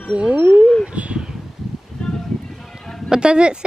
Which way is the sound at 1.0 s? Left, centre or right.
Right.